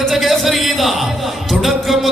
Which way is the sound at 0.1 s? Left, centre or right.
Centre.